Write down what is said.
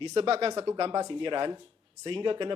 Disebabkan satu gambar sindiran sehingga kena.